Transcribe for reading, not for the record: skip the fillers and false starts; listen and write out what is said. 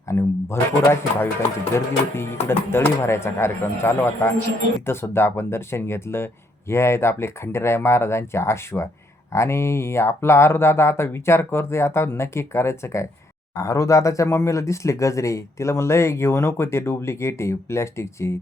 आणि भरपूर अशी भाविकांची गर्दी होती. इकडं तळी भरायचा कार्यक्रम चालू होता, तिथं सुद्धा आपण दर्शन घेतलं. हे आहेत आपले खंडेराय महाराजांचे आश्वा. आणि आपला आरुदादा आता विचार करतोय, आता नक्की करायचं काय. आरुदादाच्या मम्मीला दिसले गजरे, तिला म्हणलं "ए, घेऊ नको, ते डुप्लिकेट आहे प्लॅस्टिकचे."